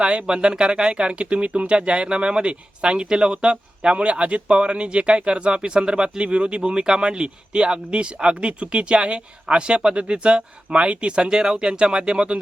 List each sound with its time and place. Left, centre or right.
0.0 s speech: right